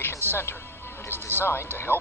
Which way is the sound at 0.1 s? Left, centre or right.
Left.